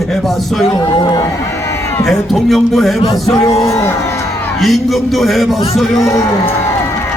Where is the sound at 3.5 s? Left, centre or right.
Left.